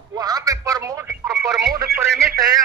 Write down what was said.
वहाँ पे प्रमोद प्रेमी थे।